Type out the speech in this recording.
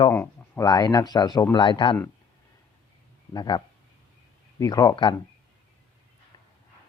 องหลายนักสะสมหลายท่าน นะครับ วิเคราะห์กัน